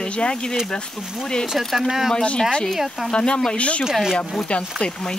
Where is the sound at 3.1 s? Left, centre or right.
Left.